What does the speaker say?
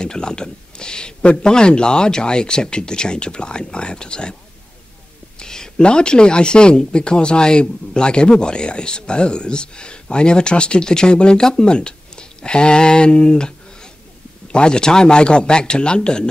To London. But by and large, I accepted the change of line, I have to say. Largely, I think, because I, like everybody, I suppose, I never trusted the Chamberlain government. And by the time I got back to London,